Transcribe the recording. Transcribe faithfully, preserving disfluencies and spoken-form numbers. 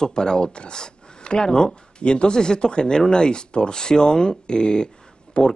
Para otras. Claro. ¿No? Y entonces esto genera una distorsión eh, porque